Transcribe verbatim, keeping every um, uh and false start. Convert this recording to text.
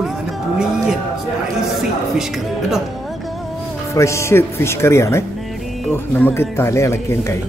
നല്ല പുളിയൻ spicy fish curry കേട്ടോ. Fresh fish കറിയാണ്. ഓ, നമുക്ക് തല ഇളക്കിയാൻ കഴിക്കാം.